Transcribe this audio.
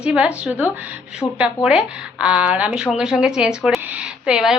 বাস শুধু স্যুটটা পরে আর আমি সঙ্গে সঙ্গে চেঞ্জ করে তো এবারে।